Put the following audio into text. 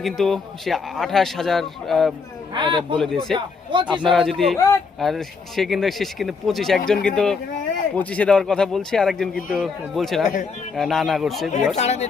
কিন্তু সে 28,000 এটা বলে দিয়েছে। আপনারা যদি, আর সে কিন্তু শেষ কিন্তু 25, একজন কিন্তু 25-এ দেওয়ার কথা বলছে, আর একজন কিন্তু বলছে না, না না করছে ভিউয়ার্স।